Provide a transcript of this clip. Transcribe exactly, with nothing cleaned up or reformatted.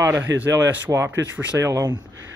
Is L S swapped. It's for sale on